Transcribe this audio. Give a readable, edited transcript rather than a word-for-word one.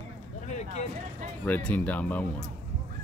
Red team down by 1.